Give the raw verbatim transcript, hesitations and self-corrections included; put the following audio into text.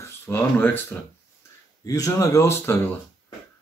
Stvarno ekstra. I žena ga ostavila.